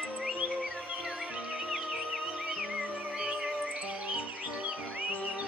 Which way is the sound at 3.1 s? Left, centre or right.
Centre.